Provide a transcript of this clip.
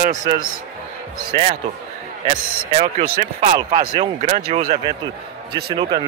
Crianças, certo? É o que eu sempre falo, fazer um grandioso evento de sinuca.